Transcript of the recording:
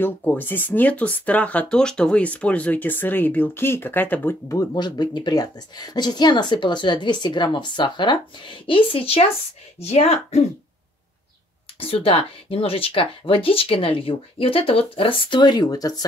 Белков. Здесь нету страха то, что вы используете сырые белки и какая-то может быть неприятность. Значит, я насыпала сюда 200 граммов сахара. И сейчас я сюда немножечко водички налью. И вот это вот растворю, этот.